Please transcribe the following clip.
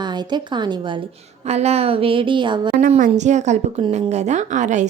అయితే కానివ్వాలి. అలా వేడి మనం మంచిగా కలుపుకున్నాం కదా ఆ రైస్.